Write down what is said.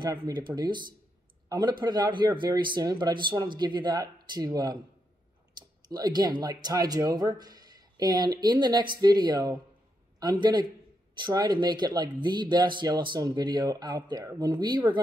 Time for me to produce. I'm going to put it out here very soon, but I just wanted to give you that to, again, like tide you over. And in the next video, I'm going to try to make it like the best Yellowstone video out there. When we were going